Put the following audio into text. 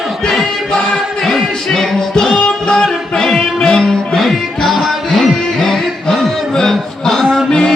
দিবানিশি তোমার প্রেমে ভিখারি আমি।